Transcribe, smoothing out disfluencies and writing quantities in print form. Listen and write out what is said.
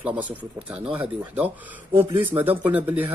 L'inflammation في ال corps تاعنا، هذه وحده. En plus مادام قلنا باللي.